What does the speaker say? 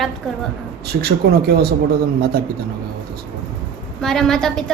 પ્રાપ્ત કરવામાં. શિક્ષકોનો કેવો સપોર્ટ હતો અને માતા પિતાનો કેવો હતો સપોર્ટ? મારા માતા પિતા.